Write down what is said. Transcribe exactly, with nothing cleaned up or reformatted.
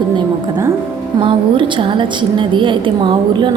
ఉందేమో కదా. మా ఊరు చాలా చిన్నది. అయితే మా ఊర్లో.